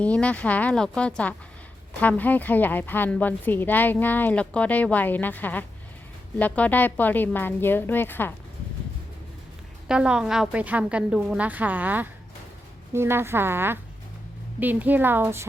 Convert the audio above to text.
นี้นะคะเราก็จะ ทำให้ขยายพันธุ์บอนสีได้ง่ายแล้วก็ได้ไวนะคะ แล้วก็ได้ปริมาณเยอะด้วยค่ะ ก็ลองเอาไปทำกันดูนะคะ นี่นะคะ ดินที่เราใ